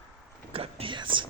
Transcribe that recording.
Капець.